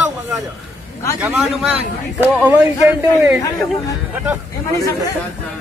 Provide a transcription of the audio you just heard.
Come on, Umang. So Umang can do it.